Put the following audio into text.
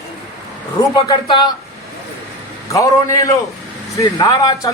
రూపకర్త గౌరవనీయులు శ్రీ నారా.